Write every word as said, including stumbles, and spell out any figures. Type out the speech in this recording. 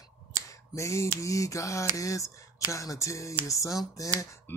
Maybe God is trying to tell you something.